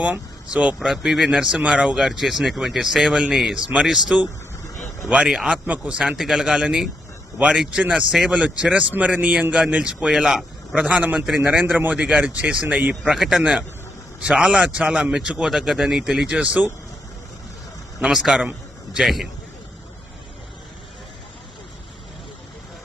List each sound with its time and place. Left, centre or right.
0.0 s speech: centre
0.9 s a man's voice: centre
3.1 s a man's voice: centre
3.3 s a man's voice: centre
4.1 s a man's voice: centre
10.8 s a man's voice: centre
12.9 s a man's voice: centre
13.4 s a man's voice: centre
18.0 s a man's voice: centre